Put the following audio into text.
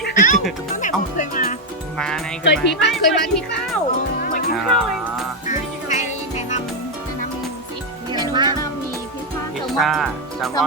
ตั้งแต่ผมเคยมา มาใน เคยที่เคยมาที่ข้าว มากินข้าว อ๋อ ให้แนะนำเมนูสิ เมนูแนะนำมีพิซซ่า พิซซ่าแซลมอน